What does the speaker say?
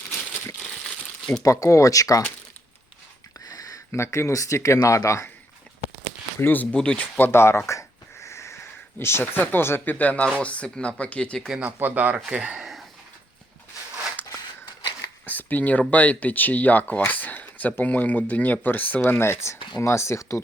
Упаковочка. Накину стільки надо. Плюс будуть в подарок. І ще це теж піде на розсип, на пакетики, на подарки. Спінербейти чи як вас. Це, по-моєму, Дніпр свинець. У нас їх тут.